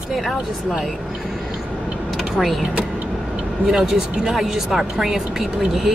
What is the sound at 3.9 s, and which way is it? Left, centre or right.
Speech, centre.